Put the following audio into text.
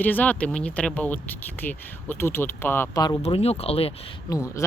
Зрізати мені треба от тільки отут от по пару бруньок, але ну,